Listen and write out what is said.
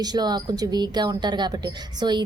ఇంగ్లీష్లో కొంచెం వీక్గా ఉంటారు కాబట్టి. సో ఈ